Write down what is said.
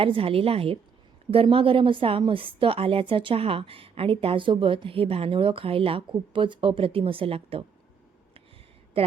झालेला आहे. गरमागरम असा मस्त आल्याचा चहा आणि त्यासोबत हे भानोळं खायला खूपच अप्रतिम असं लागतं. तर.